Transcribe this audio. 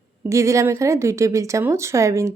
দিয়ে দিলাম এখানে 2 টেবিল চামচ সয়াবিন।